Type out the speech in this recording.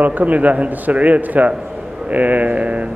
Ka mid ah hindis sharciyeedka.